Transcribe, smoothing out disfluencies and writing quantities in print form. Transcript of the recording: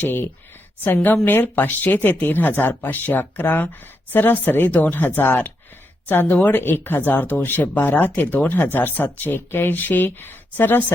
संगमनेर 500 ते 3511, सरासरी 2000. चांदवड 1212 ते 2781, सरासरी.